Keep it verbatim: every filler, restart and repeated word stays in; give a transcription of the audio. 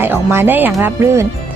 ออกมาได้อย่างราบรื่น